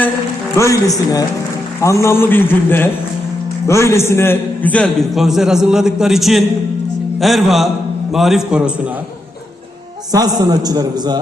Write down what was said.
Böylesine anlamlı bir günde böylesine güzel bir konser hazırladıkları için Erbaa Maarif Korosu'na, saz sanatçılarımıza.